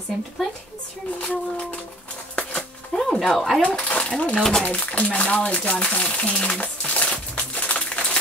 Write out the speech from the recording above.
Same to plantains turn yellow? I don't know. I don't know my knowledge on plantains.